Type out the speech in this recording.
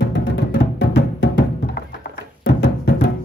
(no speech)